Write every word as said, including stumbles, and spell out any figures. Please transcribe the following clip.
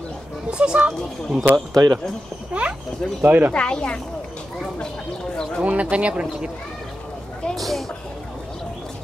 ¿Qué es eso? Un ta- Taira. ¿Eh? Taira. Taya. Como una tania, pero en chiquito. ¿Qué es?